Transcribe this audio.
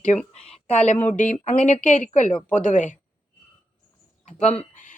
തലമുടിയും അങ്ങനെയൊക്കെ ആയിരിക്കുമല്ലോ പൊതുവേ. അപ്പം.